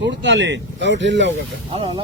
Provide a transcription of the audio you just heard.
47. લાવો, ઠેલ લાવો કાકા.